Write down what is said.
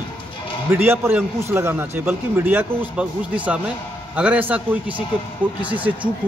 Media पर अंकुश लगाना चाहिए, बल्कि मीडिया को उस दिशा में अगर ऐसा कोई किसी से चूक।